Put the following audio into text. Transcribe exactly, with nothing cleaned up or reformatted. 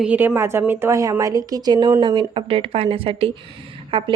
ही रे माझा मितवा ह्या मालिकेचे नवनवीन अपडेट पाहण्यासाठी आपले.